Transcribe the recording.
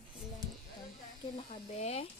Kila ka be?